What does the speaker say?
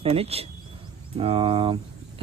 Manage.